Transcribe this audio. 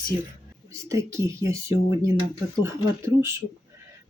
Ось таких я сьогодні напекла ватрушок.